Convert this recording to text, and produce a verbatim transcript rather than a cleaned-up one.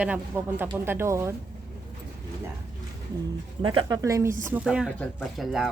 Ka na pupunta-punta doon. Hindi na. Mm. Bata pa pala yung misis mo, kuya. Papasyal-pasyal lang.